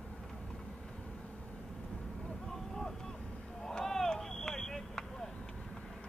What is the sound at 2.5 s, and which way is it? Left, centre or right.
Boat, centre.